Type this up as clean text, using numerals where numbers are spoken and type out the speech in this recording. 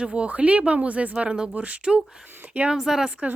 Живого хліба, музей звареного борщу. Я вам зараз скажу.